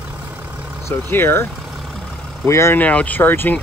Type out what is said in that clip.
So here, we are now charging